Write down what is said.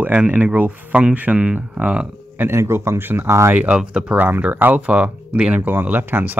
An integral function I of the parameter alpha, the integral on the left-hand side.